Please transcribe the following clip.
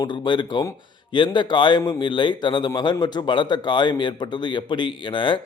3 பேருக்கும் எந்த காயமும் இல்லை. தனது மகன் மற்றும் பலத்த காயம் ஏற்பட்டது எப்படி என